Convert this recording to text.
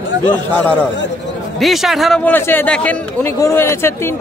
20-18। 20-18 বলেছে। দেখেন উনি গরু এনেছে।